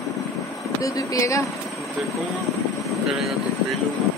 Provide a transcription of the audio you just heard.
दूध भी पिएगा? देखूंगा, करेगा तो पी लूंगा।